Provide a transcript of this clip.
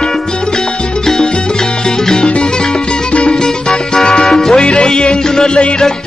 ꯑꯣꯏꯔꯦ ꯌꯦꯡꯗꯨꯅ ꯂꯩꯔꯛ꯫